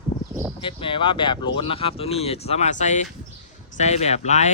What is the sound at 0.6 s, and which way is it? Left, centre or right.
Speech, centre.